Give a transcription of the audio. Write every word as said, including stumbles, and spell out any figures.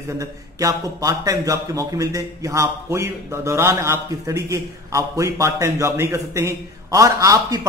के अंदर क्या आपको part time job के मौके मिलते हैं? यहाँ आप कोई दौरान आपकी स्टडी के आप कोई part time job नहीं कर सकते हैं और आपकी।